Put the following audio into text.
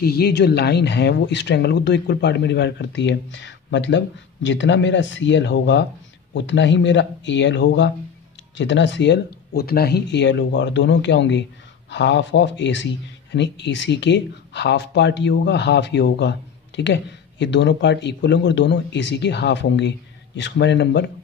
कि ये जो लाइन है वो इस ट्रायंगल को दो इक्वल पार्ट में डिवाइड करती है। मतलब जितना मेरा CL होगा उतना ही मेरा AL होगा, जितना CL उतना ही AL होगा, और दोनों क्या होंगे, half of AC, यानी AC के हाफ पार्ट ये होगा, हाफ ये होगा, ठीक है। ये दोनों पार्ट इक्वल होंगे और दोनों AC के हाफ होंगे, जिसको मैंने नंबर